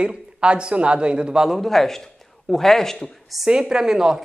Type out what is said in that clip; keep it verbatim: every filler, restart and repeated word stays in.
Adicionado ainda do valor do resto. O resto sempre é menor.